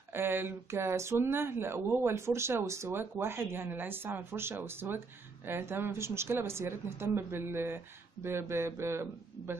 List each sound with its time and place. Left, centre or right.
0.1 s speech: right